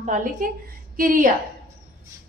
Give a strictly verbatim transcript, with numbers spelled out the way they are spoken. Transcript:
कालिक क्रिया।